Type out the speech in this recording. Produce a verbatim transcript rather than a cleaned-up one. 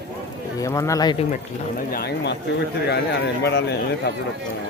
ఏమన్నా లైటింగ్ పెట్టాల. గ్యాంగ్ మస్తు వచ్చింది కానీ ఆ నెంబర్ వాళ్ళు ఏం సపోర్ట్ వస్తున్నాం.